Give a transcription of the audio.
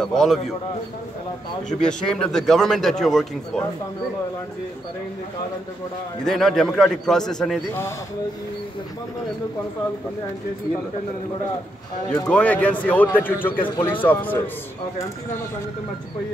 All of you. You should be ashamed of the government that you're working for. ఇదేనా democratic process అనేది? You're going against the oath that you took as police officers.